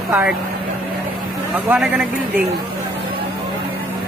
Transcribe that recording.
Park. Magkuha na ka ng building.